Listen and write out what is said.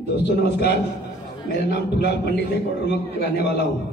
दोस्तों नमस्कार, मेरा नाम टुकलाल पंडित है, कोडरमा का रहने वाला हूँ।